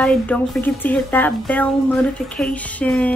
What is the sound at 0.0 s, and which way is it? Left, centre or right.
A woman's voice, centre.